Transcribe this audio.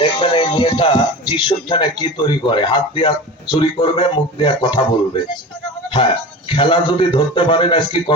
দেখবেন এই মেয়েটা টিস্যুখানে কি তৈরি করে, হাত দিয়া চুরি করবে, মুখ দিয়া কথা বলবে। হ্যাঁ, খেলা যদি ধরতে পারেন আজকে।